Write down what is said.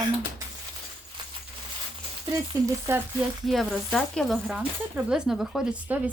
3,75 євро за кілограм. Це приблизно виходить.